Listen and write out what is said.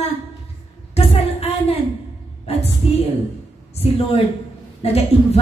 Kasalanan. But still, si Lord naga-invite.